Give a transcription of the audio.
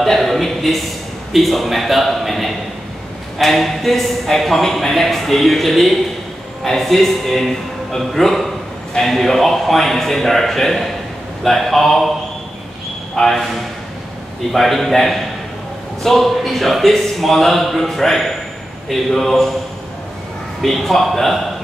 That will make this piece of metal a magnet. And these atomic magnets, they usually exist in a group and they will all point in the same direction, like how I'm dividing them. So each of these smaller groups, right, it will be called the